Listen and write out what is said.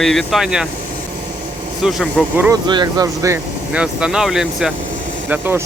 Мої вітання. Сушимо кукурудзу, як завжди, не останавливаємося для того,